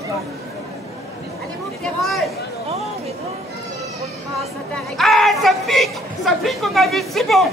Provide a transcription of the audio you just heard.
Allez, mon Pérol. Ah, ça pique! Ça pique, on a vu, c'est bon.